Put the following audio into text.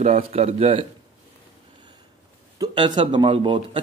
Cross कर जाए तो ऐसा दिमाग बहुत।